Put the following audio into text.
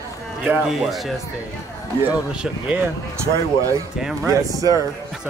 That way. Is just a hell of a show. Yeah. Treyway. Damn right. Yes, sir.